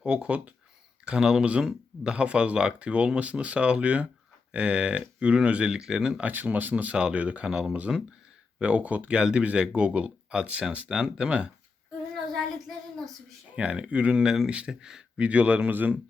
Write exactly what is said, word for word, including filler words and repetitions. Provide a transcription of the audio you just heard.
O kod kanalımızın daha fazla aktif olmasını sağlıyor. Ee, ürün özelliklerinin açılmasını sağlıyordu kanalımızın. Ve o kod geldi bize Google AdSense'den, değil mi? Ürün özellikleri nasıl bir şey? Yani ürünlerin işte videolarımızın.